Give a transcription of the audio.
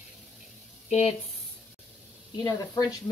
It's, you know, the French